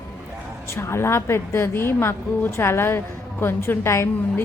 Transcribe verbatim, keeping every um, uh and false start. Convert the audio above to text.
చాలా పెద్దది. మాకు చాలా కొంచెం టైం ఉంది.